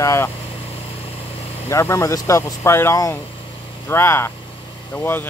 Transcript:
You gotta remember this stuff was sprayed on dry. There wasn't